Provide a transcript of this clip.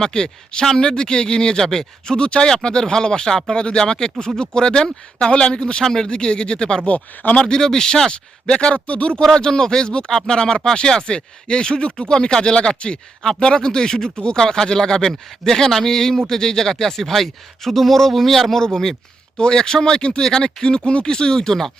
আমাকে সামনের দিকে এগিয়ে নিয়ে যাবে। শুধু চাই আপনাদের ভালোবাসা। আপনারা যদি আমাকে একটু সুযোগ করে দেন তাহলে আমি কিন্তু সামনের দিকে এগিয়ে যেতে পারবো। আমার দৃঢ় বিশ্বাস, বেকারত্ব দূর করার জন্য ফেসবুক আপনার আমার পাশে আছে। এই সুযোগটুকু আমি কাজে লাগাচ্ছি, আপনারা কিন্তু এই সুযোগটুকু কাজে লাগাবেন। দেখেন আমি এই মুহূর্তে যেই জায়গাতে আছি ভাই, শুধু মরুভূমি আর মরুভূমি। তো একসময় কিন্তু এখানে কোনো কিছুই হইতো না।